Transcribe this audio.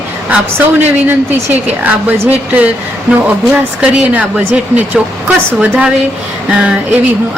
આપ સૌને વિનંતી છે કે આ બજેટનો અભ્યાસ કરી અને આ બજેટને ચોક્કસ વધાવે એવી હું.